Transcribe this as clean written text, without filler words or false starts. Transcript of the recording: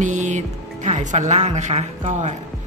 มีถ่ายฟันล่างนะคะ ก็